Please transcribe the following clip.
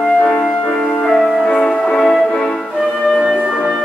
(no speech)